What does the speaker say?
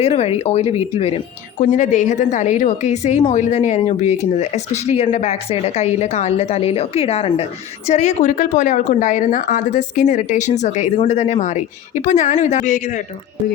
വഴി ഓയിൽ വീട്ടിൽ വരും. കുഞ്ഞിൻ്റെ ദേഹത്തും തലയിലും ഒക്കെ ഈ സെയിം ഓയിൽ തന്നെയാണ് ഞാൻ ഉപയോഗിക്കുന്നത്. എസ്പെഷ്യലി ഇയറിൻ്റെ ബാക്ക് സൈഡ്, കയ്യിൽ, കാലിൽ, തലയിൽ ഒക്കെ ഇടാറുണ്ട്. ചെറിയ കുരുക്കൾ പോലെ അവൾക്കുണ്ടായിരുന്ന ആദ്യത്തെ സ്കിൻ ഇറിറ്റേഷൻസ് ഒക്കെ ഇതുകൊണ്ട് തന്നെ മാറി. ഇപ്പോൾ ഞാനും ഇതാ ഉപയോഗിക്കുന്നത് കേട്ടോ.